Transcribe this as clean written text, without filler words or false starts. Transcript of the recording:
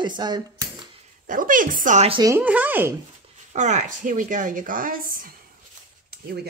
So that'll be exciting, hey? All right, here we go, you guys. Here we go.